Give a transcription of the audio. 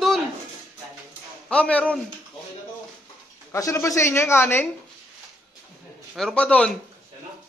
Doon. Ah, meron. Kasi na ba sa inyo yung kanin? Meron pa doon.